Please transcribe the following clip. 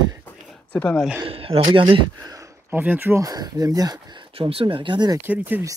C'est pas mal. Alors regardez, on revient toujours, vous allez me dire, toujours mais regardez la qualité du